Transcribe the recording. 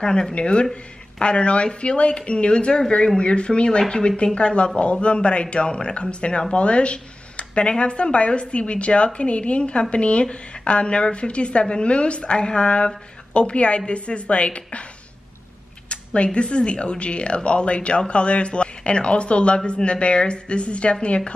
Kind of nude. I don't know, I feel like nudes are very weird for me. Like, you would think I love all of them, but I don't when it comes to nail polish. Then I have some Bio Seaweed Gel, Canadian company, number 57 Mousse. I have OPI. This is like this is the OG of all like gel colors. And also Love is in the Bears. This is definitely a